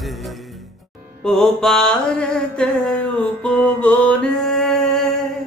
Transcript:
ও পারেতে উপবনে।